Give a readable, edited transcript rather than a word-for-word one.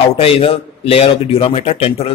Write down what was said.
Outer inner layer of the dura mater, tentorial